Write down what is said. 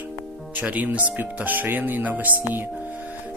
Чарівний спів пташиний навесні.